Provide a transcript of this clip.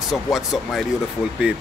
What's up, what's up, my beautiful people?